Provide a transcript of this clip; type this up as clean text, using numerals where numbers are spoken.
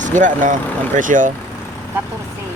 Gurano ang presyo? 14.